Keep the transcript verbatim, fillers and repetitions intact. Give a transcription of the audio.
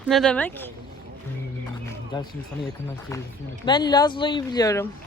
Ne demek? Hmm, gel şimdi sana yakından çevireyim. Ben Lazlo'yu biliyorum.